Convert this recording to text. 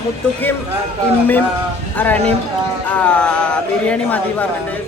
മുത്തുക്കിയും ഇമ്മയും റണിയും ബിരിയാണി മതി പറഞ്ഞിട്ട്.